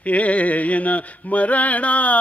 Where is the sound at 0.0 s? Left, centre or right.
Left.